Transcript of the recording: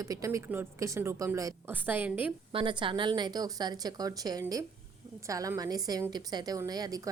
పెట్టినా మీకు నోటిఫికేషన్ రూపంలో వస్తాయండి. మన ఛానల్ని అయితే ఒకసారి చెక్అవుట్ చేయండి. చాలా money saving tips అయితే ఉన్నాయి. అది.